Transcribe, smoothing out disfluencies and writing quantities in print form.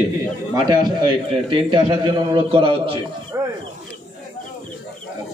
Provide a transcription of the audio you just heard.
মাঠে টেন্টে আসার জন্য অনুরোধ করা হচ্ছে।